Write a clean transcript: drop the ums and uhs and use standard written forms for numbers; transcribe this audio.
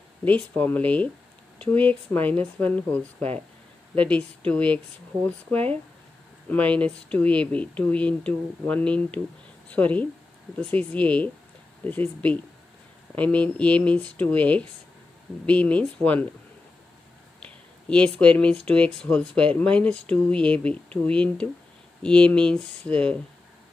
This formula 2x minus 1 whole square, that is 2x whole square minus 2ab, 2 into 1 into, sorry, this is a, this is b. I mean a means 2x, b means 1. A square means 2x whole square minus 2ab, 2 into a means